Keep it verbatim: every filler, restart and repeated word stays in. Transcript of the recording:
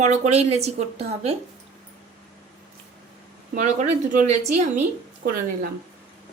বড় করেই লেচি করতে হবে। বড় করে দুটো লেচি আমি করে নিলাম।